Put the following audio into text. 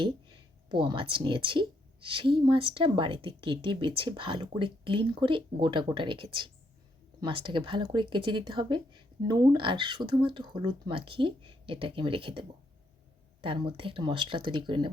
পোয়া মাছ নিয়েছি, সেই মাছটা বাড়িতে কেটে বেছে ভালো করে ক্লিন করে গোটা গোটা রেখেছি। মাছটাকে ভালো করে কেচে দিতে হবে। নুন আর শুধুমাত্র হলুদ মাখিয়ে এটাকে আমি রেখে দেবো। তার মধ্যে একটা মশলা তৈরি করে নেব।